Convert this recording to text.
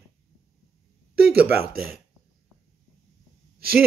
Think about that. She